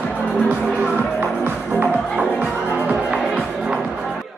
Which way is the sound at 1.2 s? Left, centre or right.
Right.